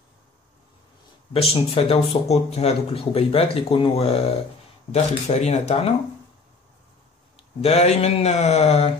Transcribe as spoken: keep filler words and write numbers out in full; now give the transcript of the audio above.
باش نتفاداو سقوط هذوك الحبيبات اللي يكونوا داخل الفرينة تاعنا. دائما.